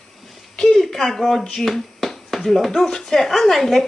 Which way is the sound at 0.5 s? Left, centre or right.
Centre.